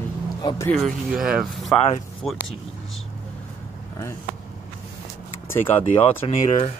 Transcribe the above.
Up here you have 5 14s. All right. Take out the alternator.